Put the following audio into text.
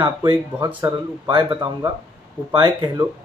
आपको एक बहुत सरल उपाय बताऊंगा, उपाय कह लो।